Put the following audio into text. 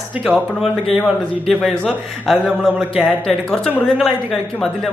Open world ഗെയിമാണല്ലോ GTA 5. So അതിൽ നമ്മൾ ക്യാറ്റായിട്ട് കുറച്ച് മൃഗങ്ങളായിട്ട് കളിക്കും. അതിൽ.